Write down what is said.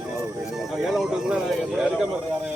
ஏலம் விட்டதுக்குள்ள.